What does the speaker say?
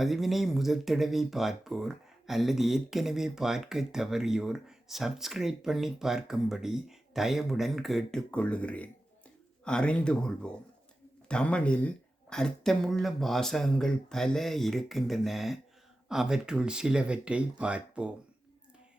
பதிவினை முதற்தடவை பார்ப்போர் அல்லது ஏற்கனவே பார்க்க தவறியோர் சப்ஸ்கிரைப் பண்ணி பார்க்கும்படி தயவுடன் கேட்டுக்கொள்கிறேன். அறிந்து கொள்வோம். தமிழில் அர்த்தமுள்ள வாசகங்கள் பல இருக்கின்றன. அவற்றுள் சிலவற்றை பார்ப்போம்.